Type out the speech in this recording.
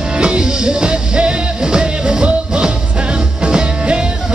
Feeling it heavy, baby, one more time. I can't.